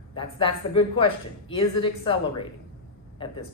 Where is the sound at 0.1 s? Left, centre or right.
Centre.